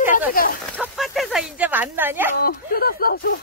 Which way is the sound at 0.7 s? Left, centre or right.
Centre.